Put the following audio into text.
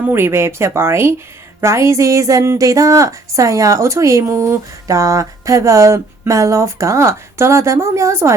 မှုတွေပဲဖြစ်ပါတယ်။ Ryazan ဒေသဆိုင်ရာအုပ်ချုပ်ရေးမှူးဒါ Pavel Malov ကဒေါ်လာသန်းပေါင်းများစွာ